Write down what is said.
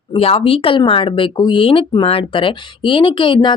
ಯಾವ ವೀಕಲ್ಲಿ ಮಾಡಬೇಕು, ಏನಕ್ಕೆ ಮಾಡ್ತಾರೆ, ಏನಕ್ಕೆ ಇದನ್ನ.